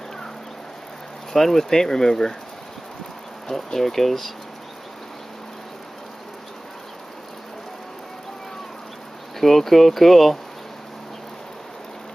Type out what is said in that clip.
Fun with paint remover. Oh, there it goes. Cool, cool, cool.